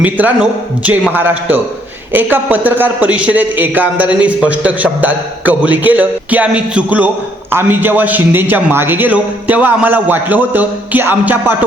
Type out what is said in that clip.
मित्रांनो, जय महाराष्ट्र. एका पत्रकार परिषदेत एका आमदारांनी स्पष्ट शब्दात कबुली केलं की आम्ही चुकलो. आम्ही जेव्हा शिंदेच्या मागे गेलो तेव्हा आम्हाला वाटलं होतं की आमच्या.